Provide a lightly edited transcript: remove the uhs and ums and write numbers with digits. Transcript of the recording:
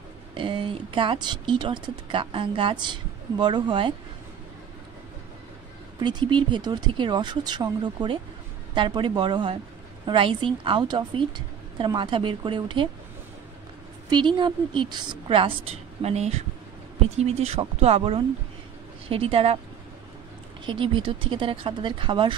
গাছ, ইট অর্থাৎ গাছ বড় হয় পৃথিবীর ভেতর থেকে রসদ সংগ্রহ করে তারপরে বড় হয়। Rising out of it, তার মাথা বের করে উঠে। Feeding up it's crust, মানে পৃথিবীর যে শক্ত আবরণ সেটির ভেতর থেকে তারা তাদের খাবার।